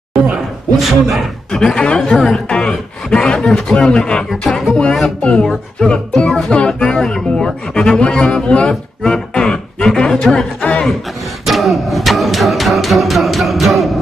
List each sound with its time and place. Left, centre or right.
0.7 s music: centre
1.8 s speech: centre
4.3 s music: centre
4.9 s speech: centre
11.4 s music: centre